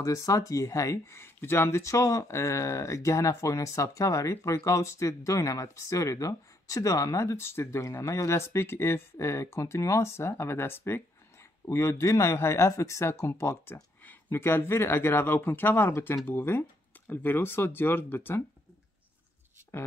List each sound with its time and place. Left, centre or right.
0.0 s speech: left